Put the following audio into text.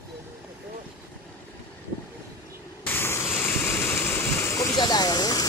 Kok bisa ada airnya?